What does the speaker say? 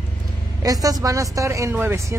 Estas van a estar en